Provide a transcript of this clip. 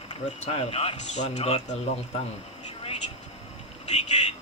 Reptile. Nice One got a long tongue. Who's your agent? Begin.